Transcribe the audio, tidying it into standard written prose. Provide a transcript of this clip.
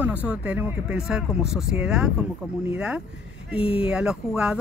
Nosotros tenemos que pensar como sociedad, como comunidad, y a los jugadores.